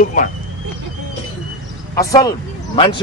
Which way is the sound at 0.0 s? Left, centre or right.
Left.